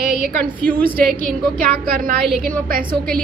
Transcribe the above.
ये कंफ्यूज्ड है कि इनको क्या करना है, लेकिन वो पैसों के लिए।